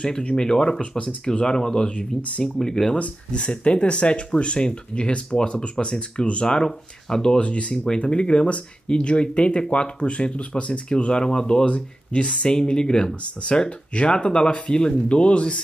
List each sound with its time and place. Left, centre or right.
0.4 s speech: left
1.9 s speech: left
2.4 s speech: centre
3.3 s speech: left
7.3 s speech: left
7.7 s speech: left
8.0 s speech: left
11.1 s speech: left
11.6 s speech: left
12.4 s speech: left
13.2 s speech: left